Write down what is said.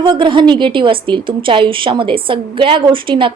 ग्रह निगेटिव्ह असतील, तुमच्या आयुष्यामध्ये सगळ्या गोष्टी.